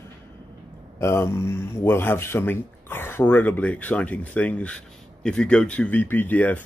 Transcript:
We'll have some incredibly exciting things. If you go to VPDF